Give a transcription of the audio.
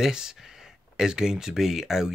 This is going to be how